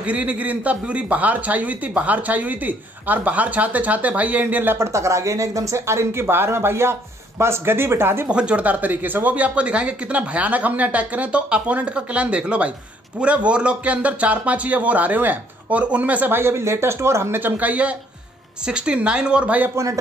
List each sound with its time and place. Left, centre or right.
0.0 s a man's voice: centre
4.7 s speech: right
8.3 s a man's voice: centre
19.7 s speech: right